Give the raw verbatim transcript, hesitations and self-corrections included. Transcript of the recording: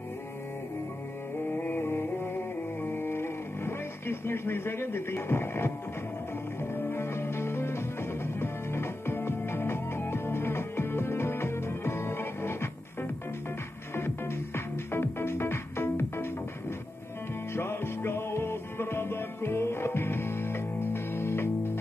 Майские снежные заряды. Шашка остра до. Шашка остра до.